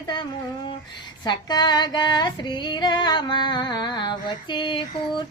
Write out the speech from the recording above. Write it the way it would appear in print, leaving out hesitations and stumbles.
చక్కగా శ్రీరామ వచ్చి.